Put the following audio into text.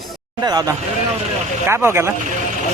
दादा, काय भाव गेला?